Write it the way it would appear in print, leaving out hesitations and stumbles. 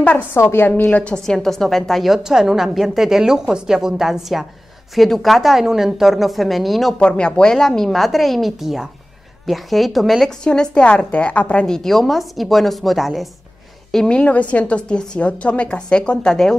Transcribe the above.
En Varsovia en 1898 en un ambiente de lujos y abundancia. Fui educada en un entorno femenino por mi abuela, mi madre y mi tía. Viajé y tomé lecciones de arte, aprendí idiomas y buenos modales. En 1918 me casé con Tadeusz.